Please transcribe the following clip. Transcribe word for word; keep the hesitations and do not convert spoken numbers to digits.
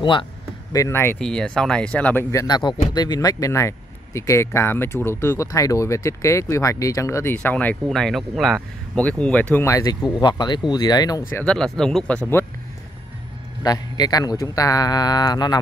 Đúng không ạ? Bên này thì sau này sẽ là bệnh viện đa khoa quốc tế Vinmec bên này. Thì kể cả mà chủ đầu tư có thay đổi về thiết kế quy hoạch đi chăng nữa thì sau này khu này nó cũng là một cái khu về thương mại dịch vụ hoặc là cái khu gì đấy, nó cũng sẽ rất là đông đúc và sầm uất. Đây, cái căn của chúng ta nó nằm.